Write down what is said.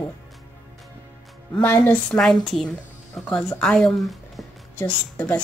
Minus 19, because I am just the best.